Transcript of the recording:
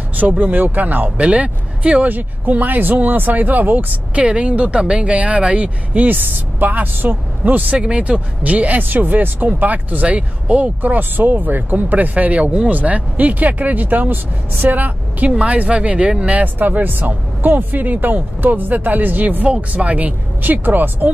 Sobre o meu canal, beleza? E hoje com mais um lançamento da Volks, querendo também ganhar aí espaço no segmento de SUVs compactos aí, ou crossover, como prefere alguns, né? E que acreditamos será que mais vai vender nesta versão. Confira então todos os detalhes de Volkswagen T-Cross.